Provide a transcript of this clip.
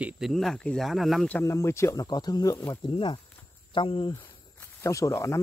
Chỉ tính là cái giá là 550 triệu là có thương lượng và tính là trong sổ đỏ.